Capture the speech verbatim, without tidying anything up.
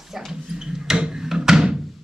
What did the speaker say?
Все.